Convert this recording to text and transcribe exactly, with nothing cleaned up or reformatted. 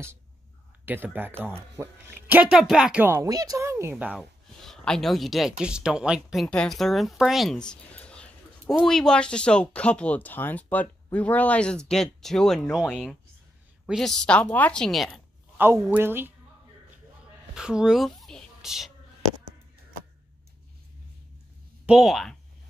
Get the back on. What? Get the back on! What are you talking about? I know you did. You just don't like Pink Panther and Friends. Well, we watched the show a couple of times, but we realized it's get too annoying. We just stopped watching it. Oh, really? Prove it. Boy.